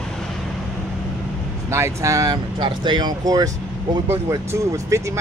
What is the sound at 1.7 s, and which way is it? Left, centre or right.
Speech, right.